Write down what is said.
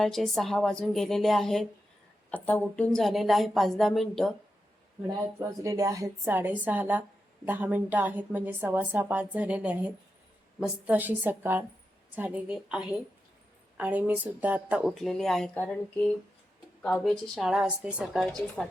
सकाळचे 6 वाजून गेलेले आहेत. आता उठून झालेलं आहे 5-10 मिनटं. घड्याळात वाजलेले आहेत 6:30ला 10 मिनटं आहेत, म्हणजे 6:15 5 झालेले आहेत. मस्त अशी सकाळ झालेली आहे आणि मी सुद्धा आत्ता उठलेली आहे, कारण की काव्याची शाळा असते सकाळची 7.